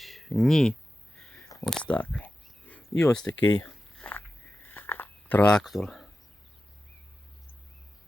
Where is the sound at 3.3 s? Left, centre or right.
Left.